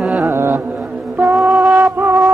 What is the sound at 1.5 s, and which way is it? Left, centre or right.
Music, right.